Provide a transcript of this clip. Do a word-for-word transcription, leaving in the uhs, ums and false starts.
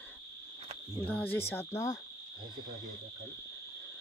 Да, здесь одна.